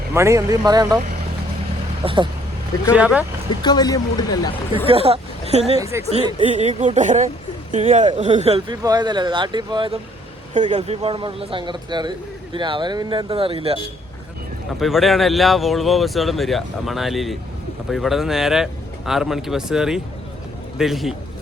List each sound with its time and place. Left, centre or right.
0.1 s speech: centre
2.0 s speech: centre
2.9 s a man's voice: centre
3.6 s speech: centre
4.9 s speech: centre
5.8 s speech: centre
6.1 s speech: right
14.8 s a man's voice: centre